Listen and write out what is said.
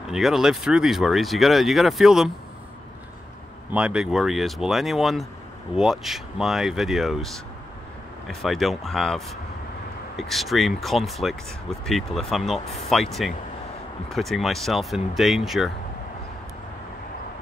And you got to live through these worries. You gotta feel them. My big worry is, will anyone watch my videos if I don't have extreme conflict with people, if I'm not fighting and putting myself in danger?